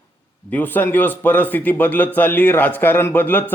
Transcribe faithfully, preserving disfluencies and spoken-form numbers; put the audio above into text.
दिवसेंदिवस परिस्थिती बदलत चालली, राजकारण बदलत.